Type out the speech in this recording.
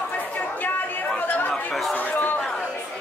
Questi occhiali erano Qualcuno ha perso questi occhiali.